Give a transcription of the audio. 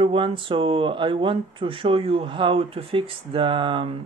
Everyone, so I want to show you how to fix the